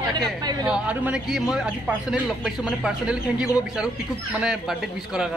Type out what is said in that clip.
তাকে। আৰু মানে কি, মই আজি পাৰ্চনেলি লগ পাইছোঁ, মানে personally thank you ক'ব বিচাৰোঁ পিকুক মানে বাৰ্থডেত উইচ কৰাৰ।